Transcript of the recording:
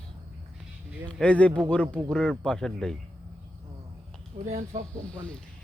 এই যে পুকুরের পাশের নেই। ওটা এখন সব কোম্পানি।